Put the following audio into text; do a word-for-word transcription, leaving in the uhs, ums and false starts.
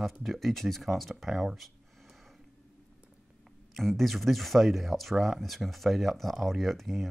I have to do each of these constant powers. And these are, these are fade outs, right? And it's gonna fade out the audio at the end.